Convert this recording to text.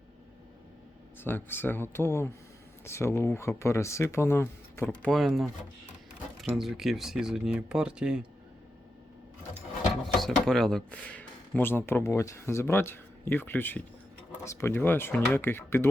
Так, все готово. Вся ловуха пересипана, пропаяна. Транзюки всі з однієї партії. Тут все порядок. Можна пробувати зібрати і включити. Сподіваюсь, що ніяких підводів.